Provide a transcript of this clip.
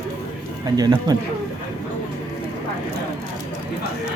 มันอยู่นู่น